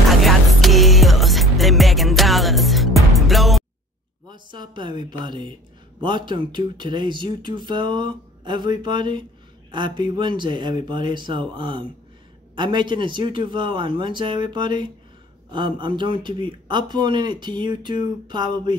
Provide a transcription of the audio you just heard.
I got the skills, they making dollars. Blow. What's up, everybody? Welcome to today's YouTube video, everybody. Happy Wednesday, everybody. So, I'm making this YouTube video on Wednesday, everybody. I'm going to be uploading it to YouTube probably.